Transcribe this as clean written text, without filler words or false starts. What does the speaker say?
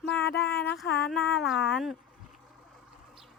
มาได้นะคะหน้าร้าน